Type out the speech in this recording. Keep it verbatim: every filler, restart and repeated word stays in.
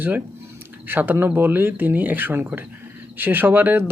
হয়। সাতান্ন বলেই তিনি একশো রান করে। শেষ ওভারে।